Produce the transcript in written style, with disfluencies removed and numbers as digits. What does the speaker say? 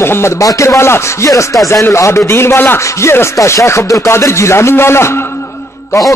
मोहम्मद बाकिर वाला, ये रास्ता ज़ैनुल आबिदीन वाला, ये रास्ता शेख अब्दुल कादिर जिलानी वाला। कहो।